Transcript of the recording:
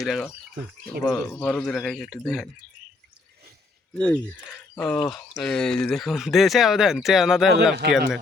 দেখো, বড় দুটা খাই একটু দেখেন। ও এই যে দেখুন, দে চেয়াও দেন, চেয়াও না দেন লাভ কি?